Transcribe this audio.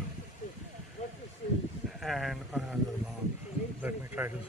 And another monk. Let me try to